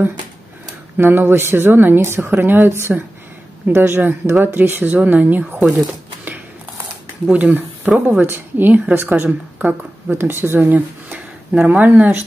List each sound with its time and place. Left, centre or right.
0.9 s speech: right
4.3 s speech: right
4.6 s speech: right
7.3 s speech: right